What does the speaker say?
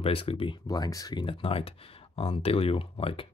Basically be blank screen at night until you like